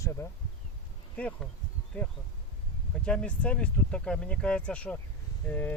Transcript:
Да? Тихо, тихо. Хоча місцевість тут така, мені кажеться, що.